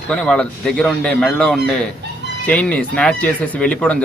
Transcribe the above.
వాళ్ళ దగ్గర ఉండే మెడలో ఉండే చైన్ని స్నాచ్ చేసేసి వెళ్ళిపోవడం.